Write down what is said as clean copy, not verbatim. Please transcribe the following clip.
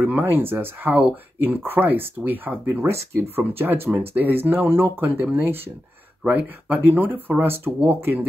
Reminds us how in Christ we have been rescued from judgment. There is now no condemnation, right? But in order for us to walk in